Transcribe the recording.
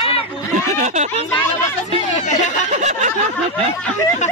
Lalabas na eh.